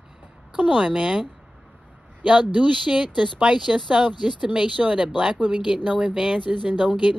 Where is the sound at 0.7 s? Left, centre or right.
Right.